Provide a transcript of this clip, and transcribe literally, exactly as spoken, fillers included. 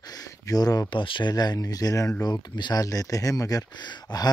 Europe, Australia, New Zealand लोग मिसाल देते हैं, मगर हर।